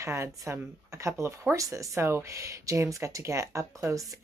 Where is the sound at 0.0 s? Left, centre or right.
Right.